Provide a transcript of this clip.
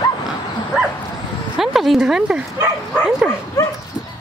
Vente, lindo, vente. Vente.